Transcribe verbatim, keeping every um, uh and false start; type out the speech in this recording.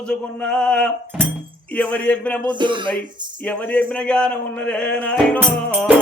చూసుకున్నా ఎవరు చెప్పిన బుద్ధులున్నాయి, ఎవరు చెప్పిన జ్ఞానం ఉన్నదే నాయనో.